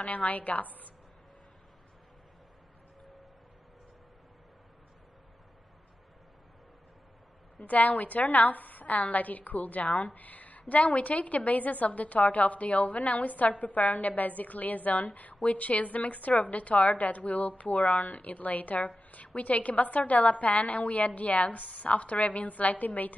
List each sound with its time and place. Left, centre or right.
0.0 s a woman's voice: left
7.6 s a woman's voice: left
10.1 s a sound: left
10.7 s a woman's voice: left